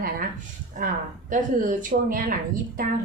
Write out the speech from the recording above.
นะก็คือช่วงนี้หลัง 29